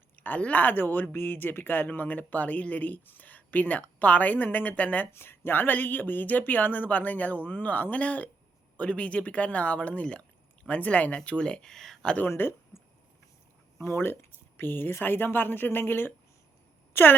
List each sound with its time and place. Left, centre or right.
0.2 s speech: left
5.1 s speech: left; by 12.1 s centre
12.3 s speech: left
13.8 s speech: left